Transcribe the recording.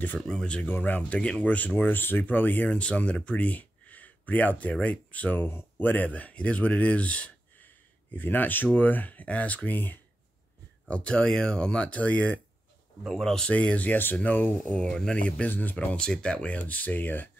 Different rumors are going around, but they're getting worse and worse. So you're probably hearing some that are pretty, pretty out there, right? So whatever. It is what it is. If you're not sure, ask me. I'll tell you. I'll not tell you. But what I'll say is yes or no, or none of your business, but I won't say it that way. I'll just say,